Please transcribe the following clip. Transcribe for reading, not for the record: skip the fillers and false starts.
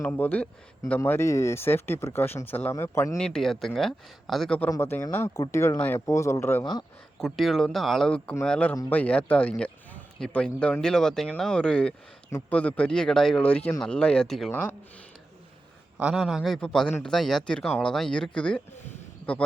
பண்ணும்போது இந்த மாதிரி சேஃப்டி ப்ரிகாஷன்ஸ் எல்லாமே பண்ணிவிட்டு ஏற்றுங்க. அதுக்கப்புறம் பார்த்திங்கன்னா குட்டிகள் நான் எப்போவும் சொல்கிறது தான், குட்டிகள் வந்து அளவுக்கு மேலே ரொம்ப ஏற்றாதீங்க. இப்போ இந்த வண்டியில் பார்த்திங்கன்னா ஒரு 30 பெரிய கிடாய்கள் வரைக்கும் நல்லா ஏற்றிக்கலாம். ஆனால் நாங்கள் இப்போ 18 தான் ஏற்றிருக்கோம், அவ்வளோதான் இருக்குது. இப்போ.